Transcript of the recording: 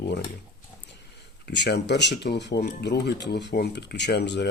Створення. Включаємо перший телефон, другий телефон, підключаємо заряд.